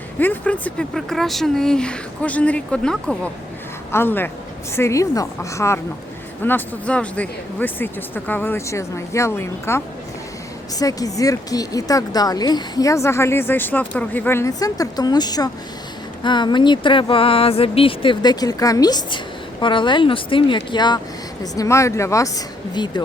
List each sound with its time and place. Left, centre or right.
0.2 s speech: centre